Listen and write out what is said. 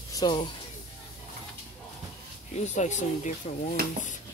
So, it was like some different ones.